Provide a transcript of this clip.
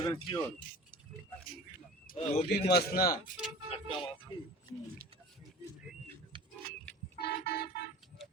নদীর মাছ না।